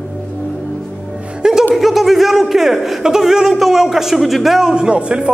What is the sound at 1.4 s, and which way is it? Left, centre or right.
Music, centre.